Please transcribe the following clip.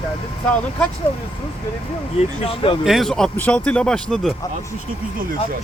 Geldim. Sağ olun. Kaçla alıyorsunuz? Görebiliyor musunuz? 70 alıyor. En son 66 ile başladı. 69 alıyor şu an.